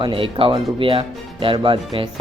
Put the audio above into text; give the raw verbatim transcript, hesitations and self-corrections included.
અને એકાવન રૂપિયા. ત્યારબાદ.